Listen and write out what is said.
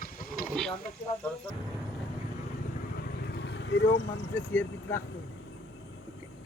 এরকম মানুষের সিআরপি রাখতো।